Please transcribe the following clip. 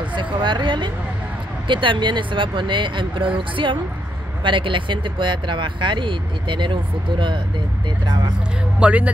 Consejo Barriales, que también se va a poner en producción para que la gente pueda trabajar y tener un futuro de trabajo. Volviendo.